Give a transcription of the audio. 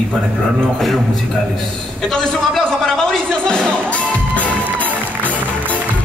Y para explorar nuevos géneros musicales. Entonces un aplauso para Mauricio Soto.